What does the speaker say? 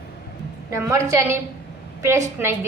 ને મરચાંની પેસ્ટ નાખી.